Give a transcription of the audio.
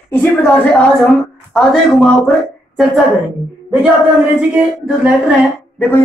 इसी प्रकार से आज हम आधे घुमाव पर चर्चा करेंगे। देखिए आपके अंग्रेजी के जो लेटर हैं, देखो।